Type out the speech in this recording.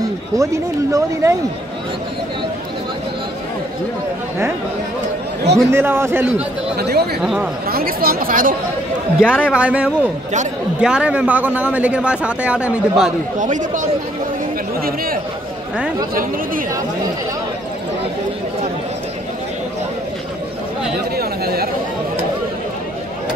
लोधी नहीं, लोधी नहीं है बुंदेला वासेलू। हाँ 11 भाई में वो 11 में बाको नाम है, लेकिन भाई 7 8 में दिब्बा दू। हैं।